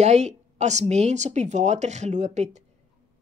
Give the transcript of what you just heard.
Jy as mens op die water geloop het.